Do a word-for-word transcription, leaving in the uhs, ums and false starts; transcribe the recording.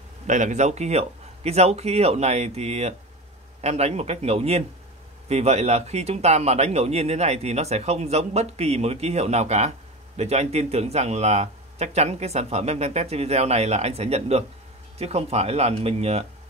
Đây là cái dấu ký hiệu. Cái dấu ký hiệu này thì em đánh một cách ngẫu nhiên. Vì vậy là khi chúng ta mà đánh ngẫu nhiên thế này thì nó sẽ không giống bất kỳ một cái ký hiệu nào cả. Để cho anh tin tưởng rằng là chắc chắn cái sản phẩm em đang test trên video này là anh sẽ nhận được, chứ không phải là mình.